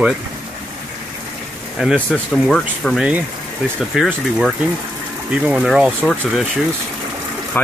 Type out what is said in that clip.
And this system works for me, at least appears to be working, even when there are all sorts of issues.